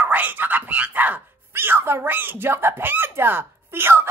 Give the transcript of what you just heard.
Rage of the panda! Feel the rage of the panda! Feel